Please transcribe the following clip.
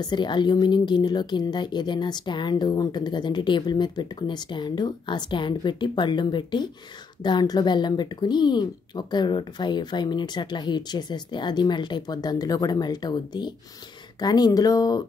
సరే, అల్యూమినియం గిన్నెలో కింద ఏదైనా స్టాండ్ ఉంటుంది కదండి, టేబుల్ మీద పెట్టుకునే స్టాండు, ఆ స్టాండ్ పెట్టి పళ్ళెం పెట్టి దాంట్లో బెల్లం పెట్టుకుని ఒక 5 మినిట్స్ అట్లా హీట్ చేసేస్తే అది మెల్ట్ అయిపోద్ది, అందులో కూడా మెల్ట్ అవుద్ది. కానీ ఇందులో